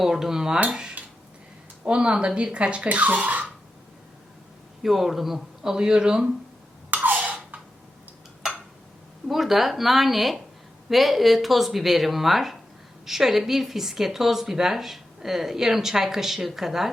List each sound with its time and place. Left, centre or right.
0.0 s speech: centre; by 3.4 s right
4.8 s a man's voice: centre
5.7 s speech: centre
6.9 s a sound: right
9.2 s speech: centre